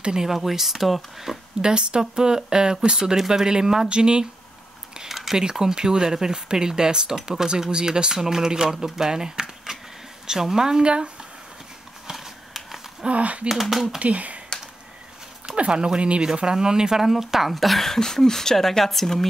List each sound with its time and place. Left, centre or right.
0.3 s speech: centre
1.6 s speech: right
5.0 s a sound: centre
5.4 s speech: right
9.7 s a sound: right
10.2 s speech: right
13.1 s speech: right
13.5 s speech: centre
13.9 s speech: right
15.5 s speech: right
16.3 s speech: right
16.9 s speech: centre
17.5 s speech: centre
17.8 s speech: centre